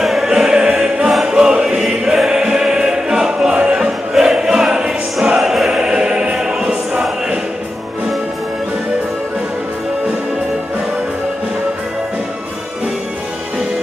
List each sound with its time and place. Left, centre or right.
0.0 s choir: centre